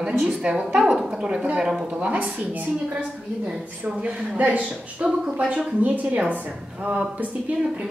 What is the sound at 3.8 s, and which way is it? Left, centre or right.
A woman's voice, right.